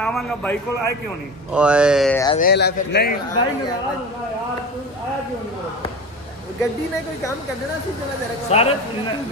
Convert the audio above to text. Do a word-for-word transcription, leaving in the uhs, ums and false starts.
आवांगा भाई कोल आए क्यों नहीं? ओए अवेल है फिर। नहीं भाई नाराज होना यार, तू आया क्यों नहीं? गड्डी ने कोई काम करना सी तेरा तेरे को। सारे।